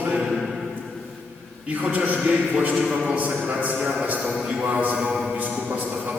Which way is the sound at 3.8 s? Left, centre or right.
Right.